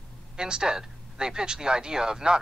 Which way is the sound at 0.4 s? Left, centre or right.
Centre.